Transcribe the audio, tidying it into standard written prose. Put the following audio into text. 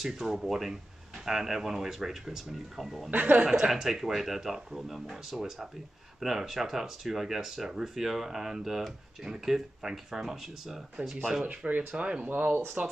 Super rewarding, and everyone always rage quits when you combo on them and take away their Dark World No More. It's always happy. But no, shout outs to, I guess, Rufioh and Jane the Kid. Thank you very much. It's Thank you so much for your time. Well, start.